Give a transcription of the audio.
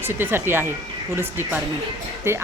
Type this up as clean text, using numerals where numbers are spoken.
सुरक्षिततेसाठी आहे police department ते.